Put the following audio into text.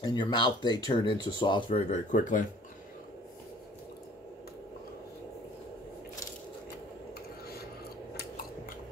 In your mouth, they turn into sauce very, very quickly.